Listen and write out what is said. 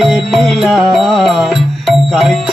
நிலா.